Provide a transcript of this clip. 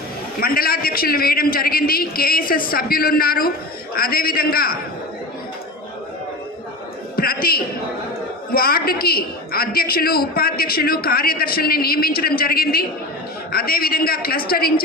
మండలాధ్యక్షులు వేయడం జరిగింది. కేఎస్ఎస్ సభ్యులు ఉన్నారు. అదేవిధంగా ప్రతి వార్డుకి అధ్యక్షులు, ఉపాధ్యక్షులు, కార్యదర్శుల్ని నియమించడం జరిగింది. అదేవిధంగా క్లస్టర్.